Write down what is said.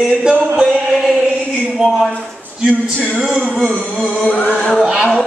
In the way he wants you to. I hope.